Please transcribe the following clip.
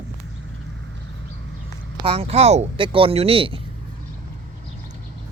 ทางเข้าแต่ก่อนอยู่นี่